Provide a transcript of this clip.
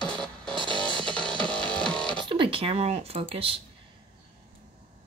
Stupid camera won't focus.